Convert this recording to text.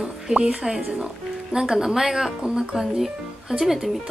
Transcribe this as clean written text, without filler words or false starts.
フリーサイズのなんか名前がこんな感じ。初めて見た。